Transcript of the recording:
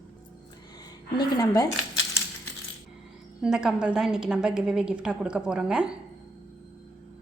இன்றைக்கி நம்ம இந்த கம்பல் தான் இன்றைக்கி நம்ம கிவ்அவே கிஃப்டாக கொடுக்க போகிறோங்க.